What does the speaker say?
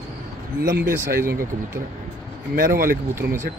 लंबे साइज़ों का कबूतर है, मैरों वाले कबूतरों में से।